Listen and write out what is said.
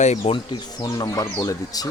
এই বোনটির phone number বলে দিচ্ছি।